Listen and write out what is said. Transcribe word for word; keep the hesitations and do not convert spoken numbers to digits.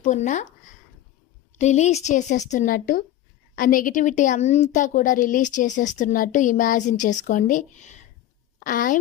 ఉన్న రిలీజ్ చేసేస్తున్నట్టు, ఆ నెగిటివిటీ అంతా కూడా రిలీజ్ చేసేస్తున్నట్టు ఇమాజిన్ చేసుకోండి. ఐ.